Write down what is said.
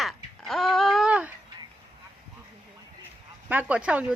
เออ มากดช่องยู